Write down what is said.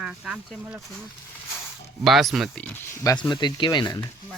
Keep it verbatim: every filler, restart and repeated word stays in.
કામ છે મલક. બાસમતી, બાસમતી જ કહેવાય ને આને?